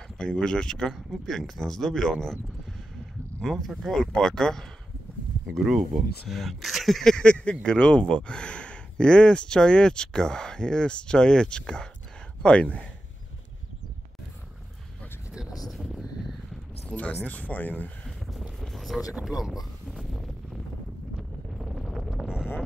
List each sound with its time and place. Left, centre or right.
0.2 s speech: centre
3.4 s speech: centre
5.5 s speech: centre
7.2 s speech: left
15.6 s a sound: centre
16.8 s a sound: left
17.1 s speech: left
18.0 s boat: centre
18.6 s a sound: centre
21.2 s wind noise: centre
22.2 s boat: centre